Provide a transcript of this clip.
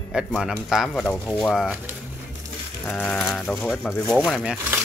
SM58 và đầu thu XMP4 anh em nha.